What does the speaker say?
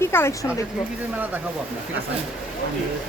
কি কালেকশন দেখবো? থ্রি পিসের মেলা দেখাবো আপনার, ঠিক আছে?